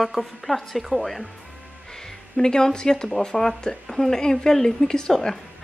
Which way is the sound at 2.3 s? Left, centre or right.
Centre.